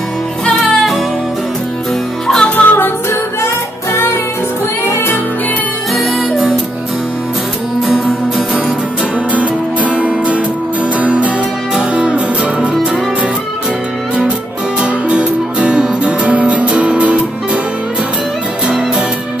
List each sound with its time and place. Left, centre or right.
2.5 s music: left
5.9 s music: centre
7.8 s music: centre
9.3 s music: right
11.9 s music: right
14.8 s music: right